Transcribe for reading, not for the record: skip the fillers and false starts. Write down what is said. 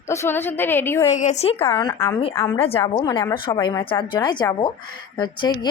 তো সন্ধ্যে সন্ধ্যে রেডি হয়ে গেছি, কারণ আমরা যাব, মানে আমরা সবাই মানে চারজনাই যাব হচ্ছে গিয়ে।